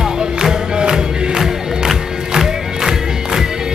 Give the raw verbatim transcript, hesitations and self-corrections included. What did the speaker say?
Of Germany.